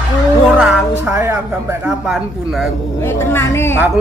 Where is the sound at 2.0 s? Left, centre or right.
Centre.